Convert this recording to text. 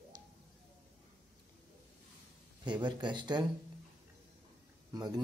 Faber Castell.